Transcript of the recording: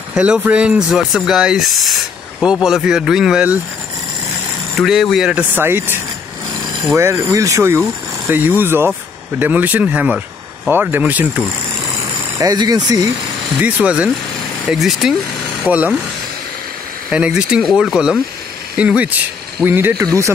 Hello friends, what's up guys? Hope all of you are doing well. Today we are at a site where we'll show you the use of a demolition hammer or demolition tool. As you can see, this was an existing column, an existing old column in which we needed to do some